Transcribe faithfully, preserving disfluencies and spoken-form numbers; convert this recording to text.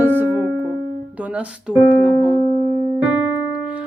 Звуку до наступного.